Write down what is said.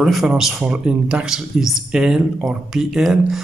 Reference for inductor is L or PL.